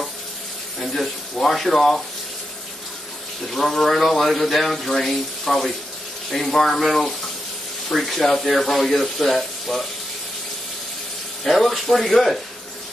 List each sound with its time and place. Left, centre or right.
0.7 s speech: centre
3.4 s speech: centre
11.4 s speech: centre